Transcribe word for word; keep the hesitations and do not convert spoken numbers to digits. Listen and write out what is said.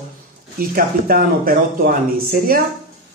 Il capitano per otto anni in Serie A.